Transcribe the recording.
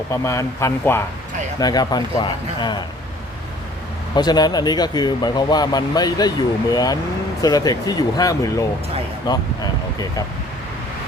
ประมาณพันกว่า ใช่ครับ นะครับพันกว่า เพราะฉะนั้นอันนี้ก็คือหมายความว่ามันไม่ได้อยู่เหมือน Ceratec ที่อยู่ 50,000 โล ใช่ครับ เนาะโอเคครับ